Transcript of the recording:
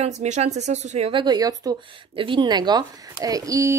W mieszance sosu sojowego i octu winnego. I